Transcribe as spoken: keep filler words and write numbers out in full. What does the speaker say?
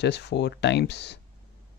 Just four times.